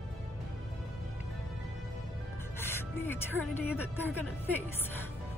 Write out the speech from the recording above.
The eternity that they're gonna face.